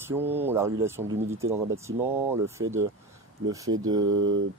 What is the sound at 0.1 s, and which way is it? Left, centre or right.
Speech, centre.